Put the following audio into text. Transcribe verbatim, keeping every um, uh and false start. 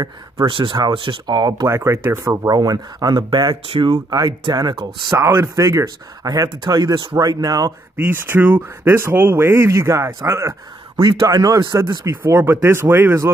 Versus how it's just all black right there for Rowan. On the back two, identical. Solid figures. I have to tell you this right now. These two, this whole wave, you guys. I, we've, I know I've said this before, but this wave is looking